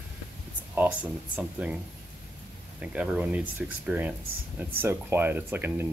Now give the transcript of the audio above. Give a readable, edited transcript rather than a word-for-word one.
It's awesome. It's something I think everyone needs to experience. It's so quiet. It's like a